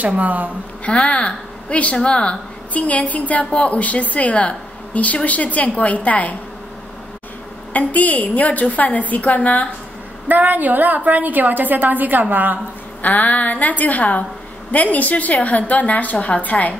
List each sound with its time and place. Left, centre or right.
0.2 s a woman's voice: right
0.8 s a woman's voice: left
7.7 s a woman's voice: left
10.2 s a woman's voice: right
13.0 s a woman's voice: left